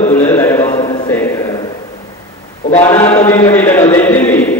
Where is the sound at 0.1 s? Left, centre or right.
Centre.